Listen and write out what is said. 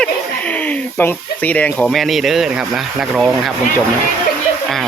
ต้องสีแดงของแม่นี่เด้อนะครับนะ นักร้องนะครับคุณผู้ชมนะ